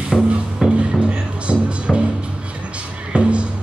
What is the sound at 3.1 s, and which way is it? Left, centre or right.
Music, right.